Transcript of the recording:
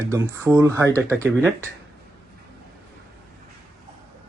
একদম ফুল হাইট একটা ক্যাবিনেট।